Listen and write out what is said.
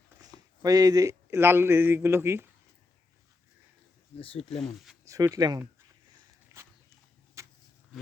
ওই এই যে লাল এইগুলো কি? Sweet lemon. Sweet lemon.